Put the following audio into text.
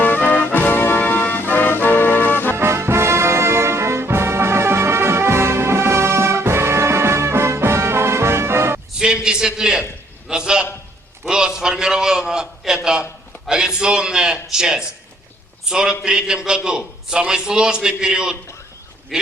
70 лет назад была сформирована эта авиационная часть. В 1943 году, самый сложный период.